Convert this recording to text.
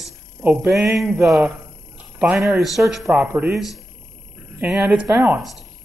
Obeying the binary search properties, and it's balanced.